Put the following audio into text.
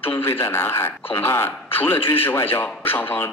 中菲在南海恐怕除了军事外交，双方。